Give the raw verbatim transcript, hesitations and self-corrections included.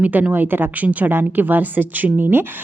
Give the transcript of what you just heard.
మితను అయితే రక్షించడానికి వర్సెస్ చిన్నిని.